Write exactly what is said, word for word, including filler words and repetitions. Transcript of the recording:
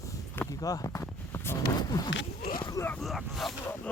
여기가 어,